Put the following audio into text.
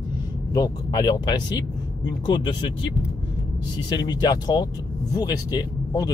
Donc, allez, en principe, une côte de ce type, si c'est limité à 30, vous restez en